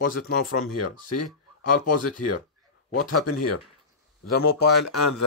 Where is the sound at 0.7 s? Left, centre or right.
Left.